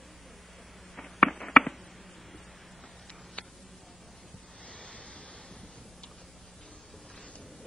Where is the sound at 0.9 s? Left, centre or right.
Centre.